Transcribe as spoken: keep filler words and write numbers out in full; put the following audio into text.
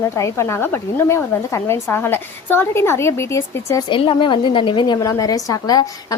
Try பண்ணாங்க. But இன்னுமே அவர் வந்து கன்வின்ஸ் ஆகலை. ஸோ ஆல்ரெடி நிறைய பிடிஎஸ் பிக்சர்ஸ் எல்லாமே வந்து இந்த நிவின் யமுனா மேரேஜ் டாக்ல.